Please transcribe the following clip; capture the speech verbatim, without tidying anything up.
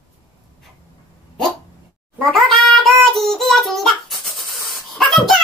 네? 먹어가고 지지해줍니다.